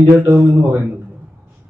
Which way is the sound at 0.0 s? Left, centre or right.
Right.